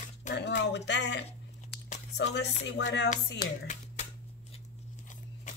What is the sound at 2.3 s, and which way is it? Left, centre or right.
Speech, left.